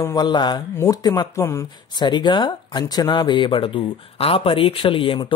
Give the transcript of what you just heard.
వల్ల మూర్తిమత్వం సరిగా అంచనా వేయబడదు. ఆ పరీక్షలు ఏమిటో.